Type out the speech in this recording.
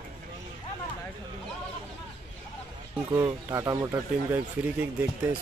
उनको Tata motor team का एक फ्री किक देखते हैं।